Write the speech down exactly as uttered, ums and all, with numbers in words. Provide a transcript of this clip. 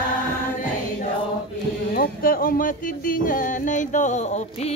Ngoke ome kidinga nai do pi.